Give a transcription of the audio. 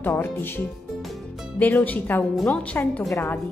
Velocità 1, 100 gradi.